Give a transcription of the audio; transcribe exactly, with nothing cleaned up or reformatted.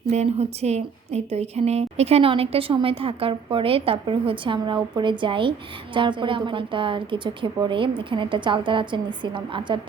দেন হচ্ছে এই তো এখানে এখানে অনেকটা সময় থাকার পরে তারপরে হচ্ছে আমরা উপরে যাই। যাওয়ার পরে দোকানটা আর কি চোখে পড়ে। এখানে একটা চালতার আচার নিছিলাম, আচারটা।